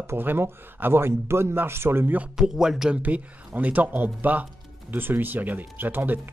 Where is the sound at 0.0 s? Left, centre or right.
Right.